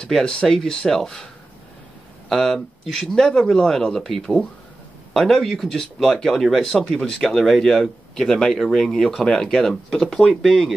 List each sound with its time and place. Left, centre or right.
0.2 s speech: centre